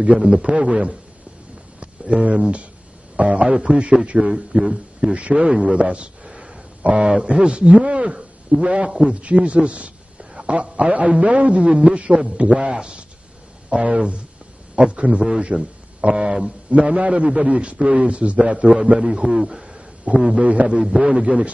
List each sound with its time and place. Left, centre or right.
0.0 s a man's voice: centre
1.8 s a sound: right
3.2 s a man's voice: right
6.2 s a sound: centre
6.8 s a man's voice: centre
9.1 s a man's voice: right
16.2 s a man's voice: centre
16.4 s a man's voice: right; by 19.8 s centre
20.3 s a man's voice: right
20.7 s a man's voice: centre